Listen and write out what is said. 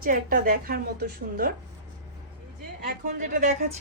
একটা দেখার মতো সুন্দর। এই যে এখন যেটা দেখাচ্ছি।